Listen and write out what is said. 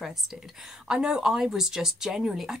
Interested. I know I was just genuinely, I